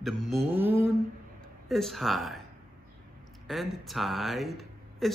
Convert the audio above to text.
The moon is high and the tide is